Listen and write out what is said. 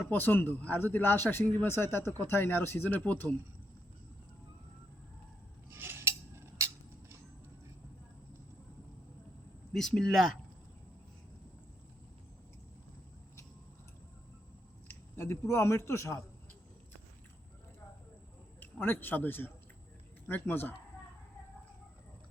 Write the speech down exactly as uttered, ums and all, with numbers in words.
পছন্দ। আর যদি লাল শাক চিংড়ি মাছ হয় তা তো কথাই না, আরও সিজনের প্রথম। বিসমিল্লাহ। একদম পুরো আমের তো স্বাদ, অনেক স্বাদ হয়েছে, অনেক মজা।